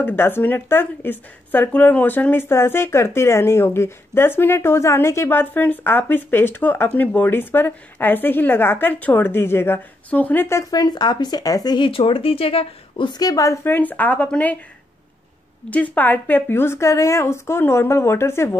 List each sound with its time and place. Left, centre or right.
0.0 s speech: left
10.7 s speech: left
12.9 s a woman's voice: left
13.2 s a woman's voice: left
13.7 s speech: left
15.7 s a woman's voice: left